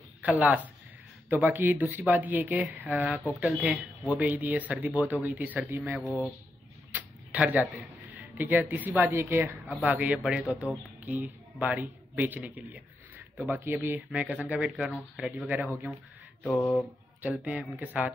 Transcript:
खलास। तो बाकी दूसरी बात ये कि कॉकटेल थे वो भेज दिए, सर्दी बहुत हो गई थी, सर्दी में वो ठर जाते हैं, ठीक है। तीसरी बात ये कि अब आ गई है बड़े तोतों की बारी बेचने के लिए। तो बाकी अभी मैं कज़न का वेट कर रहा हूँ, रेडी वगैरह हो गया हूँ, तो चलते हैं उनके साथ।